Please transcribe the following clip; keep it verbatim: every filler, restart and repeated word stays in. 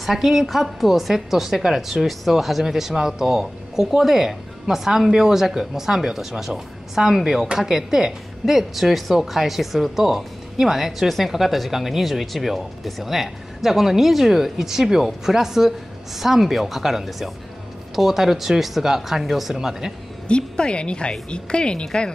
先にカップをセットしてから抽出を始めてしまうと、ここでまあさんびょう弱、もうさんびょうとしましょう。さんびょうかけて、で抽出を開始すると、今ね抽出にかかった時間がにじゅういちびょうですよね。じゃあこのにじゅういちびょうプラスさんびょうかかるんですよ。トータル抽出が完了するまでね。いっぱいやにはい、いっかいやにかいの。